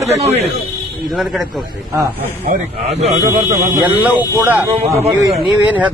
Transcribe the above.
ನಾವು ಹೇಳಿದ್ದು. ಇನ್ನೊಂದ್ ಕಡೆ ತೋರಿಸಿ. ಎಲ್ಲವೂ ಕೂಡ ನೀವೇನ್.